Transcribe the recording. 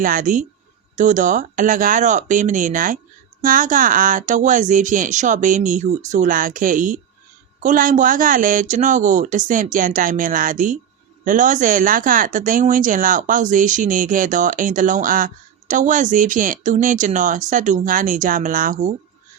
လာသည်။သို့သော်အလကားတော့ပေးမနေနိုင်ငှားခအားတဝက်ဈေးဖြင့်လျှော့ပေးမည်ဟုဆိုလာခဲ့၏။ကိုလိုင်ဘွားကလည်းကျွန်တော့်ကိုတဆင့်ပြန်တိုင်ပင်လာသည်။လောလောဆယ်လခတသိန်းဝန်းကျင်လောက်ပေါက်ဈေးရှိနေခဲ့သောအိမ်တလုံးအားတဝက်ဈေးဖြင့်သူနှင့်ကျွန်တော်ဆက်တူငှားနေကြမလားဟု။